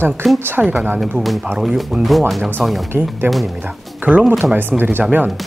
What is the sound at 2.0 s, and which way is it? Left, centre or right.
Speech, centre.